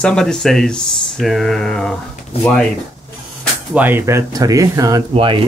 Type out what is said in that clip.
Somebody says why battery, why